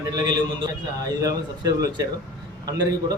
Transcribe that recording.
కంటెంట్లోకి వెళ్ళే ముందు 5,000 మంది సబ్స్క్రైబర్లు వచ్చారు. అందరికీ కూడా.